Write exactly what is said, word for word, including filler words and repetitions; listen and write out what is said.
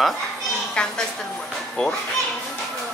¿Ah? Me encanta este lugar. ¿Por?